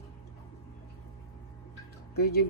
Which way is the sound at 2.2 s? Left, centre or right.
Left.